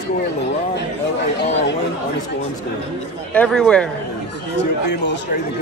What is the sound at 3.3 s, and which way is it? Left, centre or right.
Speech, centre.